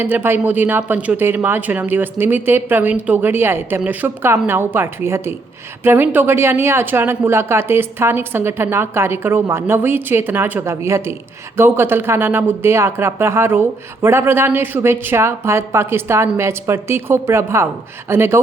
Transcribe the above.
નરેન્દ્રભાઈ મોદીના 75મા જન્મદિવસ નિમિત્તે પ્રવીણ તોગડિયાએ તેમને શુભકામનાઓ પાઠવી હતી. પ્રવીણ તોગડિયાની આ અચાનક મુલાકાતે સ્થાનિક સંગઠનના કાર્યકરોમાં નવી ચેતના જગાવી હતી. ગૌ કતલખાનાના મુદ્દે આકરા પ્રહારો, વડાપ્રધાનને શુભેચ્છા, ભારત પાકિસ્તાન મેચ પર તીખો પ્રભાવ અને ગૌ